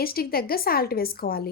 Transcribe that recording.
టేస్ట్కి తగ్గ సాల్ట్ వేసుకోవాలి.